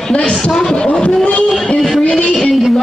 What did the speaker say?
Let's talk openly and freely and.